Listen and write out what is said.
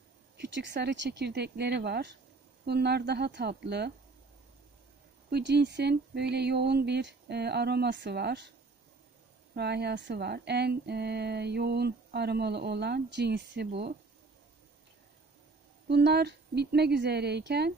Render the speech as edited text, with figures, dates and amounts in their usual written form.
Küçük sarı çekirdekleri var. Bunlar daha tatlı. Bu cinsin böyle yoğun bir aroması var. Raihası var. En yoğun aromalı olan cinsi bu. Bunlar bitmek üzereyken